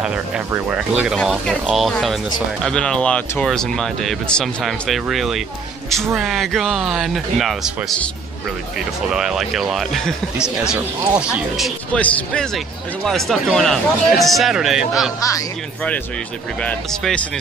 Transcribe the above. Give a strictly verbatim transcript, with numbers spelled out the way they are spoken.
They're everywhere. Look at them all. They're all coming this way. I've been on a lot of tours in my day, but sometimes they really drag on. No, this place is really beautiful though. I like it a lot. These guys are all huge. This place is busy. There's a lot of stuff going on. It's a Saturday, but even Fridays are usually pretty bad. The space in these